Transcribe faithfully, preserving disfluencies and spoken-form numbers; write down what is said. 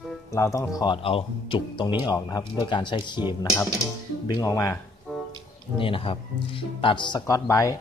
เราต้องถอดเอาจุกตรงนี้ออกนะครับ ด้วยการใช้คีมนะครับ ดึงออกมา นี่นะครับ ตัดสกอตไบรท์